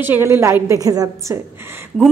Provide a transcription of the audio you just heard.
সে খালি লাইট দেখে যাচ্ছে। ঘুম।